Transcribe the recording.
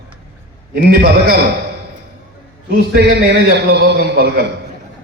ఎన్ని పథకాలు చూస్తే కానీ నేనే చెప్పలేకపోతున్నాను పథకాలు.